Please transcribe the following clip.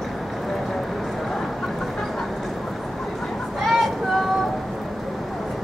Eco!